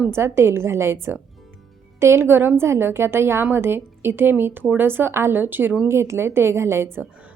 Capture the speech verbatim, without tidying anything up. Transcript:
चमचा तेल घालायचं. तेल गरम झालं की आता यामध्ये इथे मी थोडंसं आलं चिरून घेतलं आहे ते घालायचं.